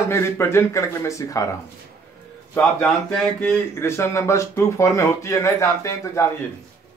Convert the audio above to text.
में रिप्रेजेंट करने के लिए मैं सिखा रहा हूँ। तो आप जानते हैं कि rational numbers 2 form में होती है, नहीं जानते हैं तो जानिए भी।